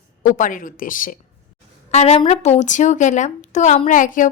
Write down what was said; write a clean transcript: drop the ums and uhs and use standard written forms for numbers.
ওপারের উদ্দেশ্যে। আর আমরা পৌঁছেও গেলাম। তো আমরা একে